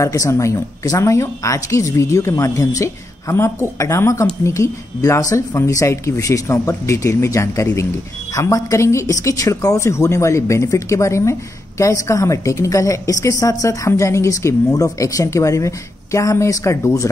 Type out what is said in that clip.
किसान भाइयों, आज की इस वीडियो के माध्यम से हम आपको अडामा कंपनी की ब्लासल फंगिसाइड की विशेषताओं पर डिटेल में जानकारी देंगे। हम बात करेंगे इसके छिड़काव से होने वाले बेनिफिट के बारे में, क्या इसका हमें टेक्निकल है, इसके साथ साथ हम जानेंगे इसके mode of action के बारे में, क्या हमें इसका डोज।